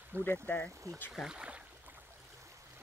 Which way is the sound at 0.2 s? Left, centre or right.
Left.